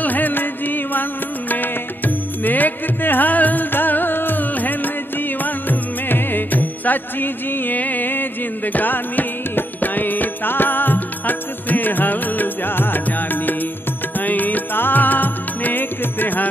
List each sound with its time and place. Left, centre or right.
0.0 s music: left